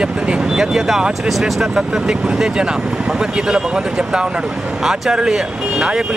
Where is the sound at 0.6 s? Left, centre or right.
Centre.